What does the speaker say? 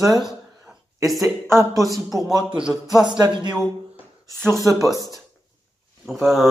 heures. Et c'est impossible pour moi que je fasse la vidéo sur ce poste. Enfin,